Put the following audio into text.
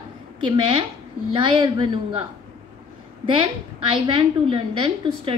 कि मैं लॉयर बनूंगा। Then I went to London to study.